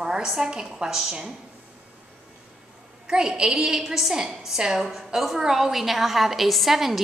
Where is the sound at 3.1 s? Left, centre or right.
Centre.